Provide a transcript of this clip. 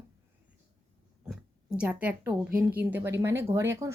যাতে একটা ওভেন কিনতে পারি। মানে ঘরে এখন।